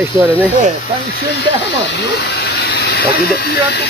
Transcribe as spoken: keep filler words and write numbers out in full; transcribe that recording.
A história, né? É, tá enchendo e derramando, viu? Aqui. Não adianta.